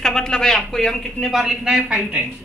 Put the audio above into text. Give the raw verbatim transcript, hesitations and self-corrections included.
का मतलब है आपको यम कितने बार लिखना है? Five times.